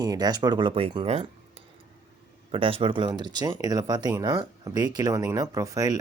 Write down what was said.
டேஷ்போர்டுக்குள்ளே போய்க்குங்க. இப்போ டேஷ்போர்டுக்குள்ளே வந்துருச்சு. இதில் பார்த்தீங்கன்னா அப்படியே கீழே வந்தீங்கன்னா ப்ரொஃபைல்.